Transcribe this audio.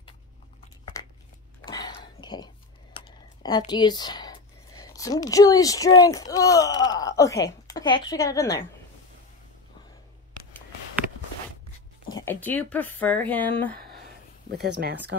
Okay. I have to use some Julie strength. Ugh. Okay. Okay, I actually got it in there. Okay, I do prefer him with his mask on.